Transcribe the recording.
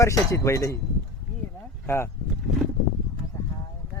वर्षाची बैल ही? ही आहे ना. हा. आता हा.